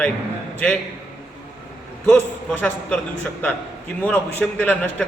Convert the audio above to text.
जे ठोस ठोसास उत्तर देऊ शकतात, किंबहुना विषमतेला नष्ट.